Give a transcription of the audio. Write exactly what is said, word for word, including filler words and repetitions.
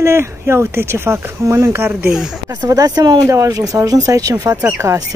Ia uite ce fac, mănânc ardei. Ca să vă dați seama unde au ajuns, au ajuns aici în fața casei.